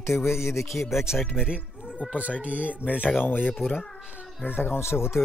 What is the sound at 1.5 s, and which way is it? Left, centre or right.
Cat, centre.